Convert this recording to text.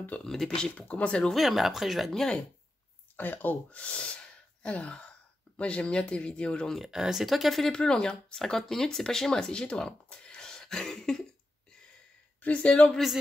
Me dépêcher pour commencer à l'ouvrir, mais après, je vais admirer. Ouais, oh. Alors, moi, j'aime bien tes vidéos longues. C'est toi qui as fait les plus longues, hein. 50 minutes, c'est pas chez moi, c'est chez toi. Hein. Plus c'est long, plus c'est